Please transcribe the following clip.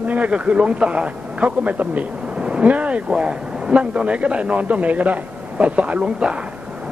ยังไงก็คือหลวงตาเขาก็ไม่ตำหนิ ง่ายกว่านั่งตรงไหนก็ได้นอนตรงไหนก็ได้ภาษาหลวงตา